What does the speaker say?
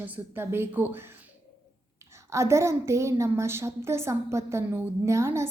ಸುತ್ತಬೇಕು. ಅದರಂತೆ ನಮ್ಮ ಶಬ್ದ ಸಂಪತ್ತನ್ನು, ಜ್ಞಾನ.